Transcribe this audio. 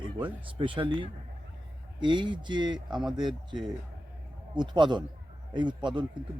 এগোয়। স্পেশালি এই যে আমাদের যে উৎপাদন, এই উৎপাদন কিন্তু।